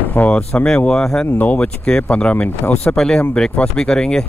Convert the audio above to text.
और समय हुआ है 9:15। उससे पहले हम ब्रेकफास्ट भी करेंगे।